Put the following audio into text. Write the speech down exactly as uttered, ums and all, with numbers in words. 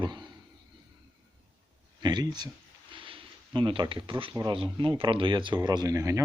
Гріється. Ну, не так, як прошлого разу. Ну, правда, я цього разу і не ганяв.